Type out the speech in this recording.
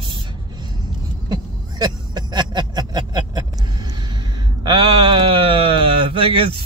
I think it's